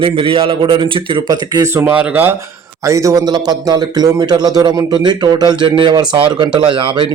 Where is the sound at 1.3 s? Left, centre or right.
Right.